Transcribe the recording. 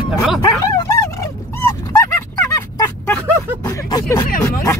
She's like a monkey.